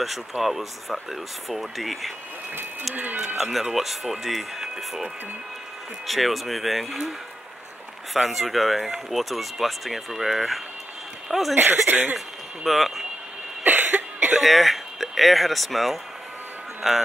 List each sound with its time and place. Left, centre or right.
0.0 s speech: centre
2.9 s speech: right
3.6 s speech: centre
6.0 s speech: centre
11.5 s speech: right
12.6 s speech: centre
13.7 s cough: right
14.4 s speech: centre